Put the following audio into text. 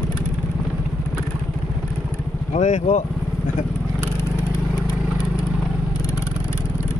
Okay po.